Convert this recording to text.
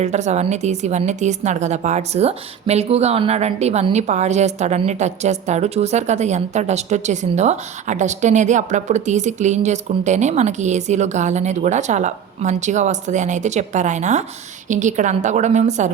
Filters అవన్నీ తీసి ఇవన్నీ తీస్తున్నాడు కదా పార్ట్స్. మెలకుగా ఉన్నాడంటే ఇవన్నీ పాడు చేస్తాడు, అన్నీ టచ్ చేస్తాడు. చూసారు కదా ఎంత డస్ట్ వచ్చేసిందో. ఆ డస్ట్ అనేది అప్పుడప్పుడు తీసి క్లీన్ చేసుకుంటేనే మనకి ఏసీలో గాలి అనేది కూడా చాలా మంచిగా వస్తుంది అని అయితే చెప్పారు ఆయన. ఇంక ఇక్కడంతా కూడా మేము.